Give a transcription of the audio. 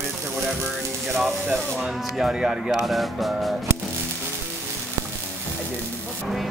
Bits or whatever, and you can get offset ones, yada yada yada, but I didn't.